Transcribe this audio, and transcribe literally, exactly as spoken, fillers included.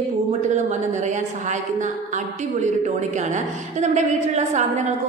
പൂമുട്ടുകളും വന്ന് നിറയാൻ സഹായിക്കുന്ന അടിപൊളി ഒരു ടോണിക്കാണ് ഇത്. നമ്മുടെ വീട്ടിലുള്ള സാധനങ്ങൾക്ക്.